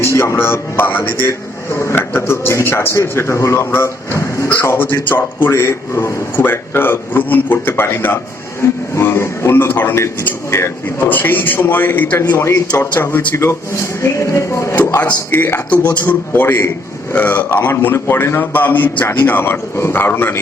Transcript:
আমরা বাঙালিদের একটা তো জিনিস আছে, সেটা হলো আমরা সহজে চট করে খুব একটা গ্রহণ করতে পারি না অন্য ধরনের কিছুকে আর কি। তো সেই সময় এটা নিয়ে অনেক চর্চা হয়েছিল। তো আজকে এত বছর পরে আমার মনে পড়ে না বা আমি জানি না, আমার কোনো ধারণা নেই।